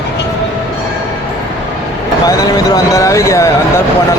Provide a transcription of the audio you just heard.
Finally મિત્રો, અંદર આવી ગયા. અંદર ફોન.